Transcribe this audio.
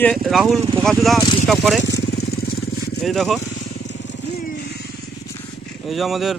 Rahul বোকাচোদা disturb করে। এই দেখো, এই যে আমাদের।